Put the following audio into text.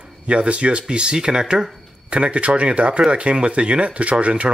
You have this USB-C connector. Connect the charging adapter that came with the unit to charge internal